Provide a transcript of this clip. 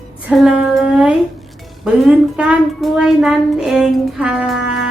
เฉลย ปืนก้านกล้วยนั่นเองค่ะ